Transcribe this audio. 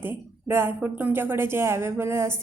Dry fruit तुमच्याकडे जे available असतील.